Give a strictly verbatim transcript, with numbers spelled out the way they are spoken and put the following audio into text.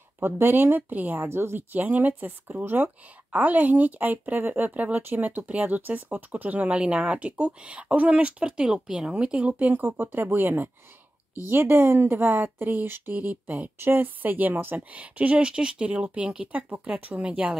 Podberieme priadzu, vytiahneme cez krúžok, ale hneď aj pre, prevlečieme tú priadzu cez očko, čo sme mali na háčiku, a už máme štvrtý lupienok. My tých lupienkov potrebujeme jeden, dva, tri, štyri, päť, šesť, sedem, osem. Čiže ešte štyri lupienky, tak pokračujeme ďalej.